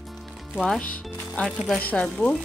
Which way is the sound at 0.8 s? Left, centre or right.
Centre.